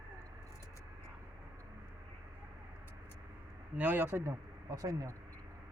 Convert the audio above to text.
Now, upside down, upside down.